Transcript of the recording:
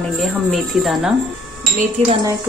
लेंगे हम मेथी दाना। मेथी दाना एक